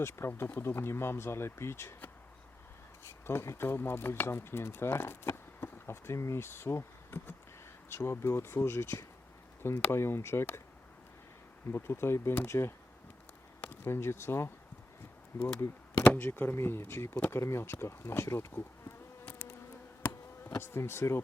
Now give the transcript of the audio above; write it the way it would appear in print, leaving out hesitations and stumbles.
Też prawdopodobnie mam zalepić. To i to ma być zamknięte, a w tym miejscu trzeba by otworzyć ten pajączek, bo tutaj będzie co? Będzie karmienie, czyli podkarmiaczka na środku z tym syropem.